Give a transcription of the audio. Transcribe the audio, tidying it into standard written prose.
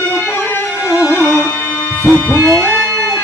సుఖోన్నత.